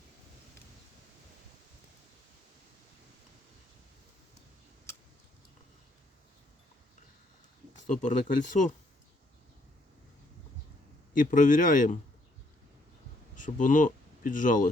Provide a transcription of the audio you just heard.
Стопорне кольцо. І провіряємо, щоб воно піджалося.